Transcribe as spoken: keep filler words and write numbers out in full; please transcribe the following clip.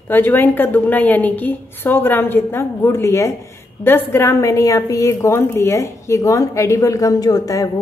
तो अजवाइन का दुगना यानी कि सौ ग्राम जितना गुड़ लिया है। दस ग्राम मैंने यहाँ पे ये गोंद लिया है, ये गोंद एडिबल गम जो होता है वो।